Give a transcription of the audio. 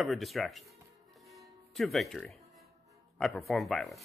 Distraction. To victory. I perform violence.